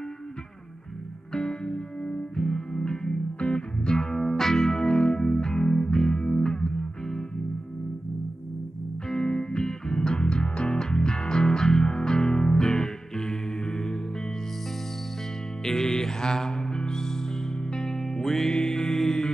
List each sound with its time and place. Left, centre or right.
1.3 s music: left
9.1 s music: centre
15.6 s music: centre